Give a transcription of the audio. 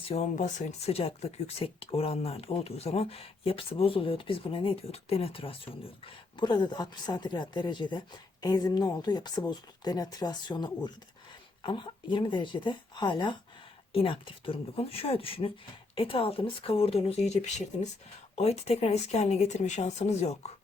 Basınç, sıcaklık yüksek oranlarda olduğu zaman yapısı bozuluyordu. Biz buna ne diyorduk? Denatürasyon diyorduk. Burada da 60 santigrat derecede enzim ne oldu? Yapısı bozuldu. Denatürasyona uğradı. Ama 20 derecede hala inaktif durumda. Bunu şöyle düşünün. Eti aldınız, kavurdunuz, iyice pişirdiniz. O eti tekrar eski haline getirme şansınız yok.